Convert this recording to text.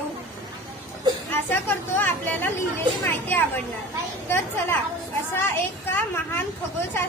आशा करतो आपल्याला लिहिलेली माहिती आवडणार. तर चला, असा एका महान खगोलशास्त्र.